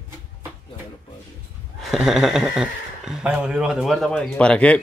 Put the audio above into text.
Ya lo puedo abrir. Vaya, vamos a ir de vuelta, pues. ¿Para qué?